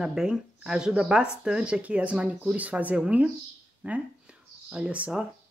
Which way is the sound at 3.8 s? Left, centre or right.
Centre.